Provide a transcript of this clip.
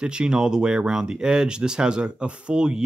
Stitching all the way around the edge. This has a full